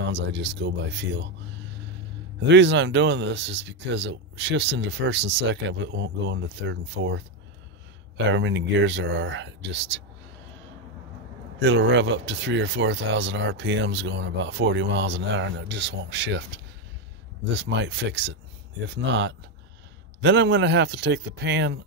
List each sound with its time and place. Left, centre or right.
0.0 s speech: right
2.4 s speech: right
8.3 s speech: right
11.6 s speech: right